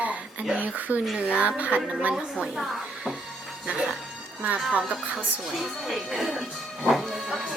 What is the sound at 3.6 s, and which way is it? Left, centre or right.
Speech, centre.